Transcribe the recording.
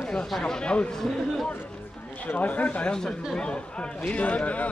I think I am.